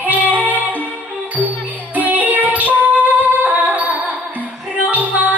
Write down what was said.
เจียมฟ้า เพราะมา